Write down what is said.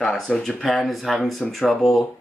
So Japan is having some trouble.